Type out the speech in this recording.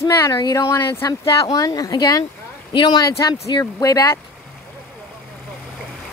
Matter. You don't want to attempt that one again? You don't want to attempt your way back?